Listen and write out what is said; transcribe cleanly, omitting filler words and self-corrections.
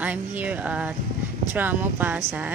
I'm here at Tramo Pasay.